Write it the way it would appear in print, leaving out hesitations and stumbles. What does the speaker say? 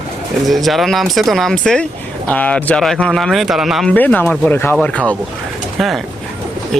যারা নামছে তো নামছেই, আর যারা এখনো নামেনি তারা নামবে, নামার পরে খাবার খাওয়াবো। হ্যাঁ।